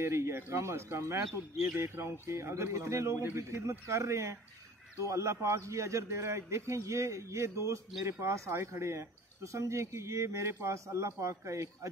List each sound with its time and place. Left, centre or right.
0.0 s speech: right